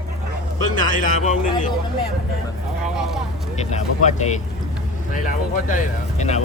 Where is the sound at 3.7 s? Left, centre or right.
Left.